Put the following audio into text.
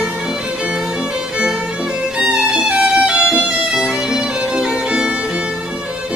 (no speech)